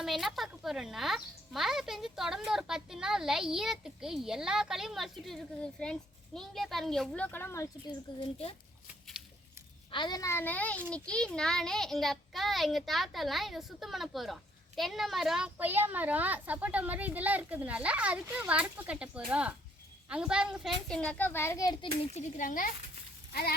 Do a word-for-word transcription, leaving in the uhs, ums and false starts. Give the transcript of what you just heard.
நம்ம என்ன பார்க்க போகிறோம்னா, மழை பெஞ்சு தொடர்ந்து ஒரு பத்து நாளில் ஈரத்துக்கு எல்லா களையும் முளைச்சிட்டு இருக்குது ஃப்ரெண்ட்ஸ். நீங்களே பாருங்கள் எவ்வளோ களை முளைச்சிட்டு இருக்குதுன்ட்டு. அதை நான் இன்னைக்கு நான், எங்கள் அக்கா, எங்கள் தாத்தாலாம் இதை சுத்தம் பண்ண போகிறோம். தென்னை மரம், கொய்யா மரம், சப்போட்டா மரம் இதெல்லாம் இருக்கிறதுனால அதுக்கு வரப்பு கட்ட போகிறோம். அங்கே பாருங்கள் ஃப்ரெண்ட்ஸ், எங்கள் அக்கா விறகு எடுத்து நிச்சிட்டு இருக்கிறாங்க. அதை.